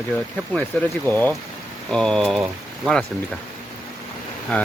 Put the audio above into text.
태풍에 쓰러지고 말았습니다.